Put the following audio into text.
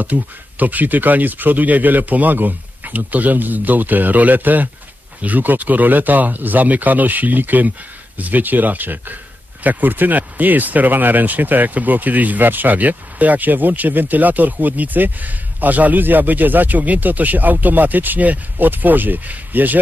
Tu to przytykanie z przodu niewiele pomaga. No to żem dał tę roletę, żukowską roleta zamykano silnikiem z wycieraczek. Ta kurtyna nie jest sterowana ręcznie, tak jak to było kiedyś w Warszawie. Jak się włączy wentylator chłodnicy, a żaluzja będzie zaciągnięta, to się automatycznie otworzy. Jeżeli